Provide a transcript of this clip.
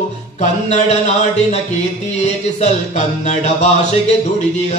ಕನ್ನಡ ನಾಡಿನ ಕೀರ್ತಿ ಹೆಚ್ಚಿಸಲ್ ಕನ್ನಡ ಭಾಷೆಗೆ ದುಡಿದಿಹರು.